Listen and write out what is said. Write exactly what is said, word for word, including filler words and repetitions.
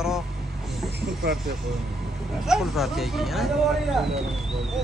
Full partiya qo'yamiz. Full partiya kelgan.